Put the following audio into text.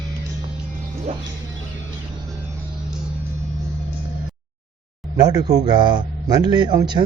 နောက်တစ်ခုကမန္တလေးအောင်ချမ်း